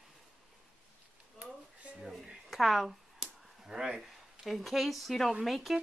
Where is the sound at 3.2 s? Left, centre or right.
Centre.